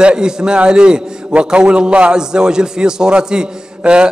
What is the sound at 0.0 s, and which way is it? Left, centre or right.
A man's voice, centre.